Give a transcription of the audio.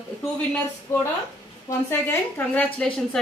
Two winners కూడా once again congratulations.